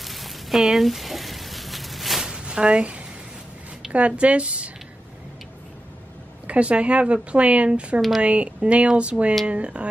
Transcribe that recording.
And I got this because I have a plan for my nails when